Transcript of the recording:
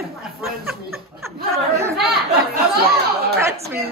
Friends me. Friends me.